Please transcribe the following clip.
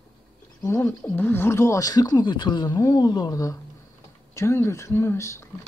Ulan bu vurdu, açlık mı götürdü? Ne oldu orada? Can götürmemiz.